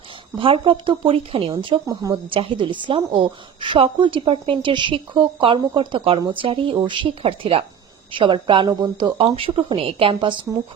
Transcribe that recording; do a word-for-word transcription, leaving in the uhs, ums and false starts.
ভারপ্রাপ্ত পরীক্ষা নিয়ন্ত্রক মোহাম্মদ জাহিদুল ইসলাম ও সকল ডিপার্টমেন্টের শিক্ষক, কর্মকর্তা, কর্মচারী ও শিক্ষার্থীরা। সবার প্রাণবন্ত অংশগ্রহণে ক্যাম্পাস মুখ।